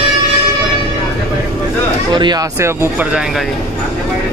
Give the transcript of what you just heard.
और यहाँ से अब ऊपर जाएगा ये।